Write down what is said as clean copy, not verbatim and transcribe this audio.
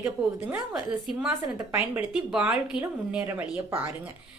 போகுதுங்க. உங்க சிம்மாசனத்தை பயன்படுத்தி வாழ்க்கையில முன்னேற வழியை பாருங்க.